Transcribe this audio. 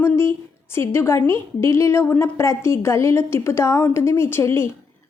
ఉంది, సిద్ధుగాడిని ఢిల్లీలో ఉన్న ప్రతి గల్లీలో తిప్పుతూ ఉంటుంది మీ చెల్లి.